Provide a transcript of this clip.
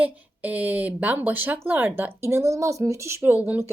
Ben Başaklar'da inanılmaz müthiş bir olgunluk.